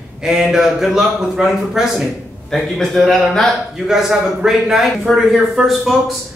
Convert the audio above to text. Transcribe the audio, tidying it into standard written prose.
And good luck with running for president. Thank you, Mr. Radanat. You guys have a great night. You've heard it here first, folks.